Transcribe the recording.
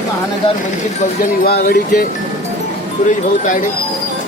महानगर वंचित बहुजन युवा आघाडीचे सुरेश भाऊ तायडे.